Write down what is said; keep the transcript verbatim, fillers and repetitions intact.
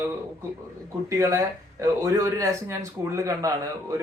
കു- കുട്ടികളെ ഏഹ് ഒരു ഒരു രസം ഞാൻ സ്കൂളിൽ കണ്ടാണ് ഒരു.